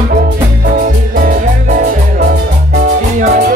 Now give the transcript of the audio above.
Chile verde, pero.